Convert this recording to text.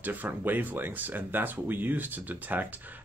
Different wavelengths, and that's what we use to detect.